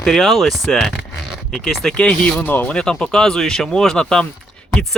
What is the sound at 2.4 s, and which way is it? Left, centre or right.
Speech, left.